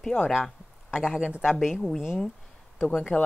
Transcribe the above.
Piorar. A garganta tá bem ruim, tô com aquela